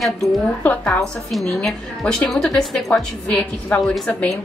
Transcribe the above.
Dupla, tá? Alça fininha. Gostei muito desse decote V aqui, que valoriza bem o